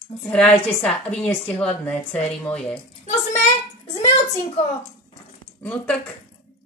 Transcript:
Hrajte sa, vy nie ste hladné, céry moje. No sme, ocinko. No tak.